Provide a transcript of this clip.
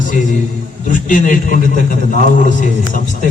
ಸೇರಿ, ದೃಷ್ಟಿಯನ್ನು ಇಟ್ಕೊಂಡಿರ್ತಕ್ಕಂಥ ನಾವುಗಳು ಸೇರಿ ಸಂಸ್ಥೆ.